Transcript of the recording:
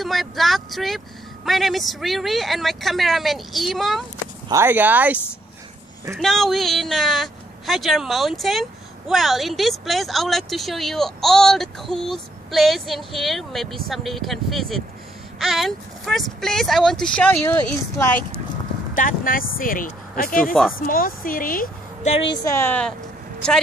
My blog trip. My name is Riri and my cameraman Imam. Hi guys. Now we're in Hajar Mountain. Well, in this place I would like to show you all the cool place in here. Maybe someday you can visit. And first place I want to show you is like that nice city. Okay, this is a small city. There is a